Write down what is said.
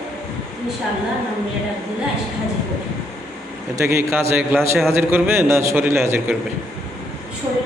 ইনশাআল্লাহ নাম নিয়ে ডাক দিলে এসে হাজির হবে। এটা কি কাঁচের গ্লাসে হাজির করবে না শরীরে হাজির করবে? শরীর।